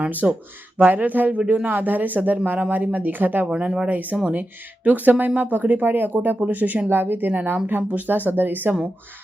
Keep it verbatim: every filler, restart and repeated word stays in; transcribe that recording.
માણસો વાયરલ થયેલ વિડીયોના આધારે સદર મારામારીમાં દેખાતા વર્ણનવાળા ઈસમોને ટૂંક સમયમાં પકડી પાડી અકોટા પોલીસ સ્ટેશન લાવી તેના નામઠામ પૂછતા સદર ઈસમો.